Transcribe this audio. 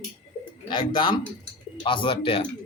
একদম 5000 টাকা।